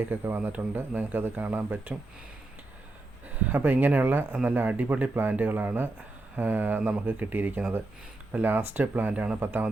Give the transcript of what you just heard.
വന്നിട്ടുണ്ട്, നിങ്ങൾക്കത് കാണാൻ പറ്റും. അപ്പോൾ ഇങ്ങനെയുള്ള നല്ല അടിപൊളി പ്ലാന്റുകളാണ് നമുക്ക് കിട്ടിയിരിക്കുന്നത്. അപ്പോൾ ലാസ്റ്റ് പ്ലാന്റാണ് 10-ാമത്തെ.